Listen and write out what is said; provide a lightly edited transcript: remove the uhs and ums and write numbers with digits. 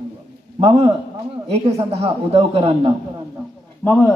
මම ඒක සඳහා උදව් කරන්නම්. මම.